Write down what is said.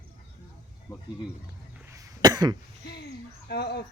บักขี้ดื้อ เอา